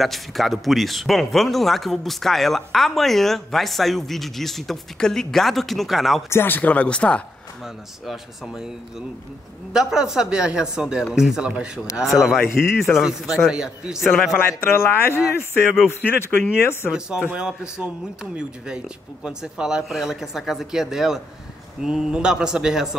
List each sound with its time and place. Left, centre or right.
0.0 s speech: centre
6.3 s speech: left
7.6 s a man's voice: centre
13.5 s a man's voice: centre
14.1 s speech: centre
14.8 s speech: left
16.0 s speech: left
17.3 s a man's voice: centre